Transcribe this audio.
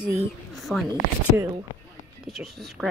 Funny too. Did you subscribe?